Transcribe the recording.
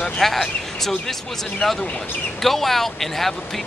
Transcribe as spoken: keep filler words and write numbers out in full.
I've had. So this was another one. Go out and have a peek.